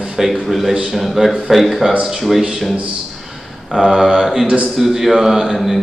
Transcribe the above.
Fake relation, like fake situations in the studio and in